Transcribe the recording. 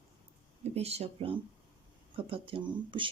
Ve 5 yaprağım papatyamın bu.